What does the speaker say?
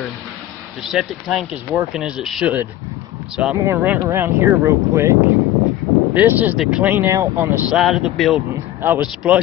The septic tank is working as it should. So I'm going to run around here real quick. This is the clean out on the side of the building. I was flushing.